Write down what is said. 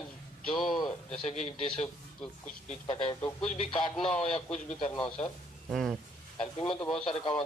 जो जैसे कि डिश कुछ भी पटेटो कुछ भी काटना हो या कुछ भी करना हो सर, हेल्पिंग में तो बहुत सारे काम।